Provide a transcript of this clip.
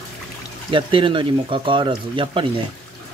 やってるのにもかかわらず、やっぱりね。